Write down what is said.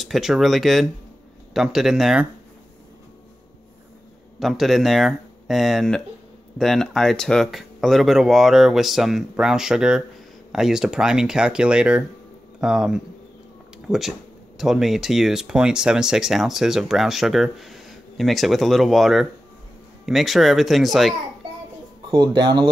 Pitcher really good. Dumped it in there. Dumped it in there. And then I took a little bit of water with some brown sugar. I used a priming calculator, which told me to use 0.76 ounces of brown sugar. You mix it with a little water. You make sure everything's like cooled down a little.